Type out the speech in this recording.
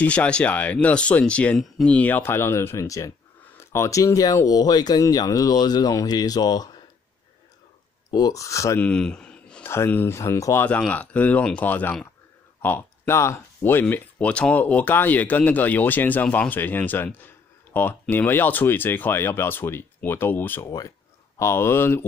下来，那瞬间你也要拍到那个瞬间。好，今天我会跟你讲，就是说这东西说，我很夸张啊，就是说很夸张啊。好，那我也没，我刚刚也跟那个尤先生、防水先生，哦，你们要处理这一块，要不要处理，我都无所谓。好，我。